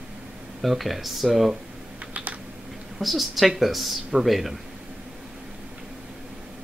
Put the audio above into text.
Okay, so let's just take this verbatim.